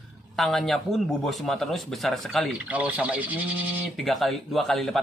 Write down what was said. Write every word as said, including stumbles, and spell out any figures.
Tangannya pun Bubo sumatranus besar sekali. Kalau sama ini tiga kali, dua kali lipat.